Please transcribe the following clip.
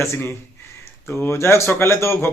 আসিনি। তো যাই হোক, সকালে তো।